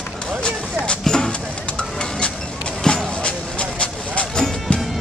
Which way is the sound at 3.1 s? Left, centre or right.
Left.